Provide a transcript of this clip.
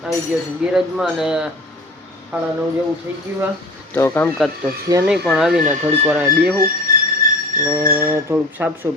આવી ગયો છું ગેરેજમાં અને 9:30 જેવું થઈ ગયું. તો કામકાજ તો છે નહીં, પણ આવીને થોડીક વાર અહીં બેહું ને થોડુંક સાફસૂફ.